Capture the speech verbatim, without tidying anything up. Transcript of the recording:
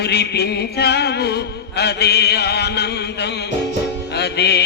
మురిపించావు, అదే ఆనందం, అదే.